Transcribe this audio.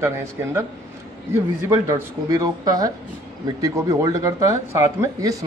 है इसके अंदर। ये विजिबल डर्ट्स को भी रोकता है, मिट्टी को भी होल्ड करता है, साथ में ये।